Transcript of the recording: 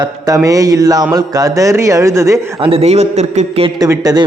சத்தமே இல்லாமல் கதறி அழுதது அந்த தெய்வத்திற்கு கேட்டுவிட்டது.